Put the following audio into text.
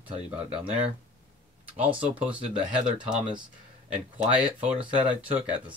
Tell you about it down there. Also posted the Heather Thomas and Quiet photo set I took at the